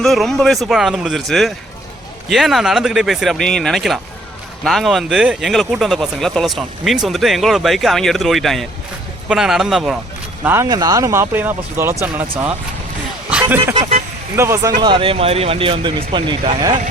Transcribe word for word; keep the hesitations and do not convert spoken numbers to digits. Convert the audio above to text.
வந்து ரொம்பவே சூப்பராக நடந்து முடிஞ்சிருச்சு. ஏன் நான் நடந்துக்கிட்டே பேசுகிறேன் அப்படின்னு நினைக்கலாம். நாங்கள் வந்து எங்களை கூட்டு வந்த பசங்களை தொலைச்சிட்டோம். மீன்ஸ் வந்துட்டு எங்களோட பைக்கை அவங்க எடுத்துகிட்டு ஓடிட்டாங்க. இப்போ நாங்கள் நடந்தா போகிறோம். நாங்கள் நானும் மாப்பிள்ளையும் தான் ஃபஸ்ட்டு தொலைச்சோம்னு நினச்சோம். இந்த பசங்களும் அதே மாதிரி வண்டியை வந்து மிஸ் பண்ணிட்டாங்க.